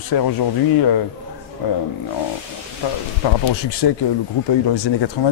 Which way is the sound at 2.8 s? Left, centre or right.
Left.